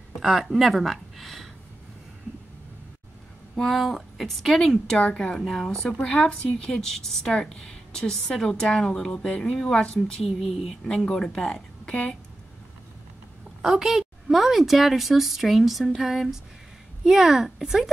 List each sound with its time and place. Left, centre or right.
0.2 s a woman's voice: centre
3.5 s a woman's voice: centre
5.4 s a woman's voice: centre
6.0 s speech: centre
13.6 s a woman's voice: centre